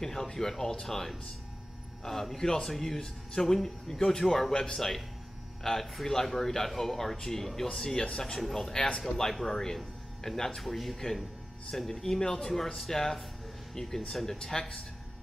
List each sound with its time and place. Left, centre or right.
0.0 s speech: centre
4.2 s speech: centre
4.5 s speech: centre
5.8 s speech: centre
8.4 s speech: centre
8.7 s speech: left
9.0 s speech: centre
10.6 s speech: centre